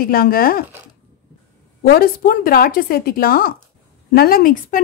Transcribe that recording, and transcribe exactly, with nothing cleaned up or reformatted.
சேர்த்திக்கலாங்க. ஒரு ஸ்பூன் திராட்சை சேர்த்திக்கலாம். நல்லா மிக்ஸ் பண்ணி.